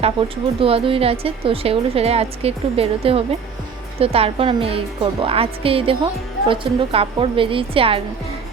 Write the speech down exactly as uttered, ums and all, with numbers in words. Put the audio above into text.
কাপড় চোপড় ধোয়াধুয়ির আছে, তো সেগুলো সেরে আজকে একটু বেরোতে হবে, তো তারপর আমি এই করব। আজকে এই দেখো প্রচণ্ড কাপড় বেরিয়েছে আর।